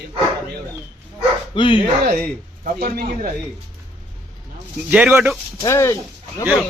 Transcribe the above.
కప్పని మింగిందిరా అది. జేరుగొట్టు. జేరు.